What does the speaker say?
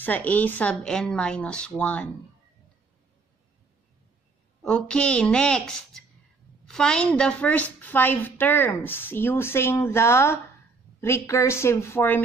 Sa a sub n minus 1. Okay, next. Find the first 5 terms using the recursive formula.